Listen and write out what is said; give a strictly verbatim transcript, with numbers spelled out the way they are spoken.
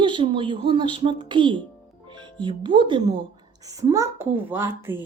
Ріжемо його на шматки і будемо смакувати.